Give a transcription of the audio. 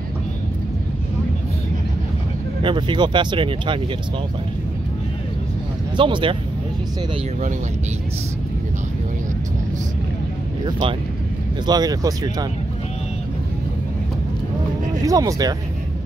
Remember, if you go faster than your time, you get disqualified. He's almost there. What if you say that you're running like eights? You're not. You're running like 12s. You're fine. As long as you're close to your time. He's almost there.